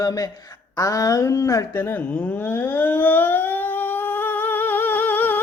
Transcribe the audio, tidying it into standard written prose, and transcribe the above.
다음에 아은 할 때는.